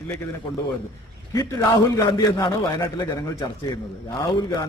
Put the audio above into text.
ഇതിനെ കൊണ്ടുപോകരുത്. ക്വിറ്റ് രാഹുൽ ഗാന്ധി എന്നാണ് വയനാട്ടിലെ ജനങ്ങൾ ചർച്ച ചെയ്യുന്നത്. രാഹുൽ ഗാന്ധി.